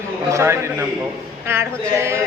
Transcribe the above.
আর হচ্ছে।